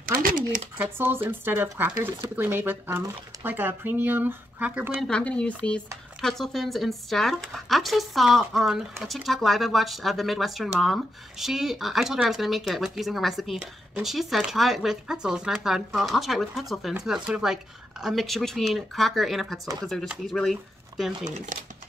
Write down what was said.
I'm going to use pretzels instead of crackers. It's typically made with like a premium cracker blend, but I'm going to use these pretzel thins instead. I actually saw on a TikTok live I watched of the Midwestern Mom. I told her I was going to make it with using her recipe, and she said try it with pretzels. And I thought, well, I'll try it with pretzel thins because that's sort of like a mixture between cracker and a pretzel because they're just these really thin things.